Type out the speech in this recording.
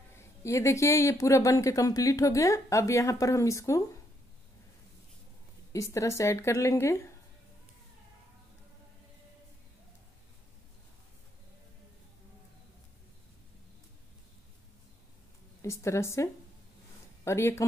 ये देखिए, ये पूरा बन के कंप्लीट हो गया। अब यहाँ पर हम इसको इस तरह से ऐड कर लेंगे। इस तरह से, और ये।